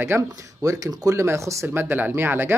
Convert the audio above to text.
جنب، واركن كل ما يخص المادة العلمية على جنب.